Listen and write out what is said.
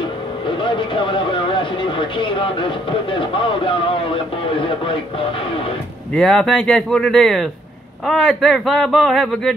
They might be coming up and arresting you for keying on this, putting this ball down all of them boys that break. Yeah, I think that's what it is. All right there, Fireball. Have a good